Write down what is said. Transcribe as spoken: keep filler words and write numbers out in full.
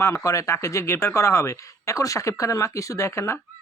করে তাকে যে গ্রেপ্তার করা হবে। এখন শাকিব খানের মা কিছু দেখে না।